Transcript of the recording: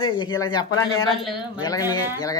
ఇక ఇలా చెప్పాలా నేను? ఇలాగ.